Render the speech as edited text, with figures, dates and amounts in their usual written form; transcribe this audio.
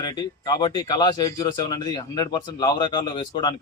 Variety. కాబట్టి కలాష్ 807 అనేది 100% లావు రకాల్లో వేసుకోవడానికి.